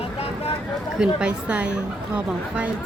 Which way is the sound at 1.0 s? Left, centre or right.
Centre.